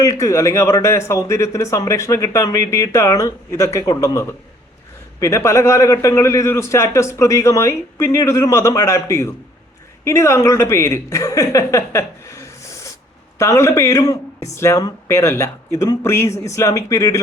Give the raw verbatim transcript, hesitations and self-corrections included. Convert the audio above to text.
അല്ലെങ്കിൽ അവരുടെ സൗന്ദര്യത്തിന് സംരക്ഷണം കിട്ടാൻ വേണ്ടിയിട്ടാണ് ഇതൊക്കെ കൊണ്ടുവന്നത്. പിന്നെ പല കാലഘട്ടങ്ങളിൽ ഇതൊരു സ്റ്റാറ്റസ് പ്രതീകമായി, പിന്നീട് ഇതൊരു മതം അഡാപ്റ്റ് ചെയ്തു. ഇനി താങ്കളുടെ പേര്, താങ്കളുടെ പേരും ഇസ്ലാം പേരല്ല, ഇതും പ്രീ ഇസ്ലാമിക് പീരീഡിൽ.